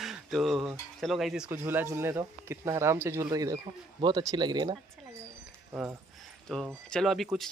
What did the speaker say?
तो चलो गाइस इसको झूला झूलने दो, कितना आराम से झूल रही है देखो, बहुत अच्छी लग रही है ना। अच्छा लग रहा है। हाँ तो चलो अभी कुछ।